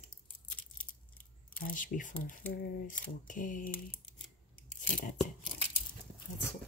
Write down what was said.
Wash before first, okay. So that's it. Let's